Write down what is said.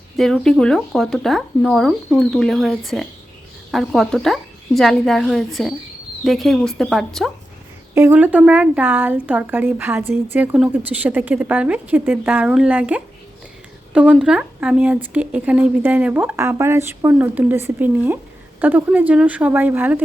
যে রুটিগুলো কতটা নরম তুলতুলে হয়েছে আর কতটা জালিদার হয়েছে, দেখেই বুঝতে পারছো। এগুলো তোমরা ডাল, তরকারি, ভাজি যে কোনো কিছুর সাথে খেতে পারবে, খেতে দারুণ লাগে। তো বন্ধুরা, আমি আজকে এখানেই বিদায় নেব। আবার আসবো নতুন রেসিপি নিয়ে। ততক্ষণের জন্য সবাই ভালো।